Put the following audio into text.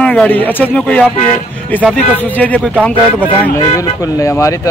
गाड़ी। अच्छा, इसमें कोई आप ये इजाफी खसूसियत या कोई काम करे तो बताएं। नहीं, बिल्कुल नहीं, हमारी।